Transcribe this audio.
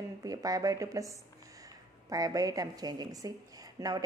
Pi by 2 plus pi by 8 I am changing. See, now.